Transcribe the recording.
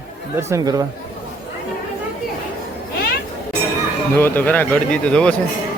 દર્શન કરવા. જોવો તો ખરા, ગળદી તો જોવો છે.